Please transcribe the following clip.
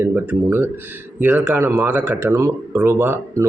83. இதற்கான மாத கட்டணம் ரூபா.